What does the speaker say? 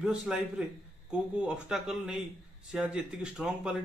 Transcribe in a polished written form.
Previous ଲାଇଫରେ କୋଉ କୋଉ ଅବଷ୍ଟାକଲ ନେଇ ସେ ଆଜି ଏତିକି ଷ୍ଟ୍ରଙ୍ଗ।